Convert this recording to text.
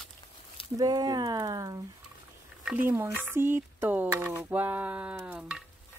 Vean. Limoncito. Wow.